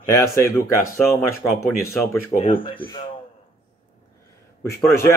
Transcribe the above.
Essa é a educação, mas com a punição para os corruptos. Os projetos.